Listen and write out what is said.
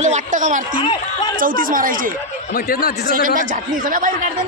वाटतं का मारतील? 34 मारायचे. मग तेच ना, तिसरा. सेकंड मॅच झाटणी सगळ्या बाहेर काढते.